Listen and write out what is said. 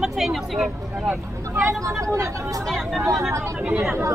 Sa inyo, sige. Ano mo na muna, tapos na yan. Tabi na natin, tabi na.